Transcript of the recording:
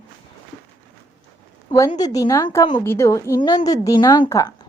ಒಂದು ದಿನಾಂಕ ಮುಗಿದು ಇನ್ನೊಂದು ದಿನಾಂಕ.